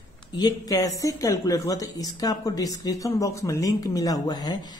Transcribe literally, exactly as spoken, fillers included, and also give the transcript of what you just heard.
ये कैसे कैलकुलेट हुआ, तो इसका आपको डिस्क्रिप्शन बॉक्स में लिंक मिला हुआ है।